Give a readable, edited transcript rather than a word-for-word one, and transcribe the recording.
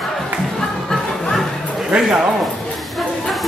Venga, vamos.